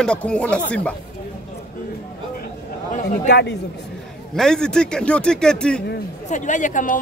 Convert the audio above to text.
Kwenda kumuona Simba. Ni kadi hizo. Na hizi tiketi ndio tiketi. Utajuaje kama?